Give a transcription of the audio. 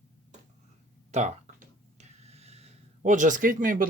Так. Отже, скажіть мені, будь